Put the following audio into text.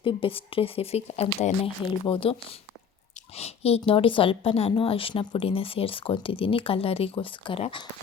Best recipe ಅಂತಲೇ ಹೇಳ್ಬೋದು. ಈಗ ನೋಡಿ, ಸ್ವಲ್ಪ ನಾನು ಅರಿಶಿನ ಪುಡಿನ ಸೇರಿಸ್ಕೊತಿದ್ದೀನಿ ಕಲರಿಗೋಸ್ಕರ.